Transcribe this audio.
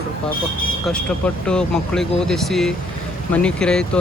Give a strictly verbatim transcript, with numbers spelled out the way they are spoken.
ಪಾಪ ಕಷ್ಟಪಟ್ಟು ಮಕ್ಳಿಗೆ ಓದಿಸಿ ಮನೆ ಕಿರಾಯಿ.